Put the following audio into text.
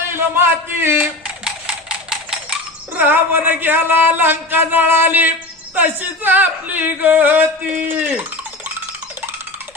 माती. रावण गेला, लंका जळाली, तशीच आपली गती.